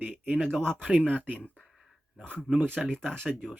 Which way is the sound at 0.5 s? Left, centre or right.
Centre.